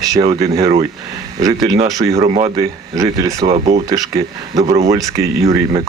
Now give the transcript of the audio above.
Ще один герой, житель нашої громади, житель села Бовтишки, Добровольський Юрій Миколайович.